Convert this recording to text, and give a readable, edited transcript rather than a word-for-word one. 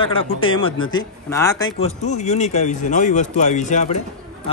ફટાકડા ફૂટે એમ જ નથી. અને આ કંઈક વસ્તુ યુનિક આવી છે, નવી વસ્તુ આવી છે આપણે.